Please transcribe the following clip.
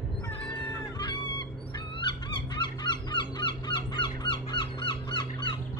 (no speech)